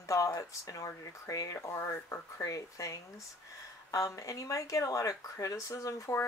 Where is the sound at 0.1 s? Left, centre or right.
Left.